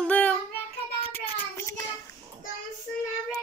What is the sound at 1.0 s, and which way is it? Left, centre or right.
Child singing, left.